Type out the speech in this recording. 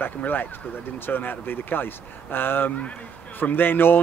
Back and relax, but that didn't turn out to be the case. From then on,